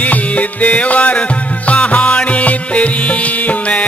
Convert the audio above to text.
देवर कहानी तेरी मैं।